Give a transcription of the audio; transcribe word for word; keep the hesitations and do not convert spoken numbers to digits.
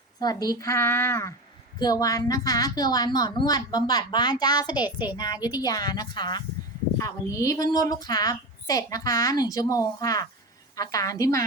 สวัสดีค่ะ เครือวันนะคะ เครือวันหมอนวดบำบัดบ้านเจ้าเสด็จเสนาอยุธยานะคะ ค่ะวันนี้เพิ่งนวดลูกค้าเสร็จนะคะหนึ่งชั่วโมงค่ะ อาการที่มา